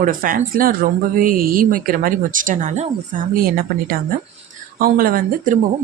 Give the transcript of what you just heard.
அவங்களோட ஃபேன்ஸ்லாம் ரொம்பவே ஈ மொய்க்கிற மாதிரி வச்சுட்டனால அவங்க ஃபேமிலி என்ன பண்ணிட்டாங்க, அவங்கள வந்து திரும்பவும்.